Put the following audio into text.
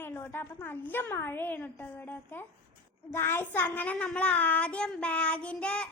ഉള്ളൂ കേട്ടോ. അപ്പം നല്ല മഴയാണ് കേട്ടോ ഇവിടെയൊക്കെ ഗായ്സ്. അങ്ങനെ നമ്മൾ ആദ്യം ബാഗിന്റെ